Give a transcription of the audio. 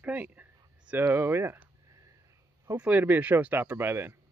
Paint. So yeah, hopefully it'll be a showstopper by then.